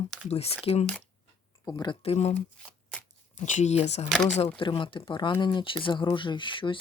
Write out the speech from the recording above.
Близьким, побратимам. Чи є загроза отримати поранення, чи загрожує щось.